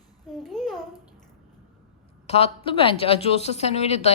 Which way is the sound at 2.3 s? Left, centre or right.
Centre.